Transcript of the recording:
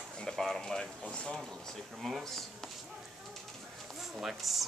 And the bottom leg also, the sacrum moves. Flex.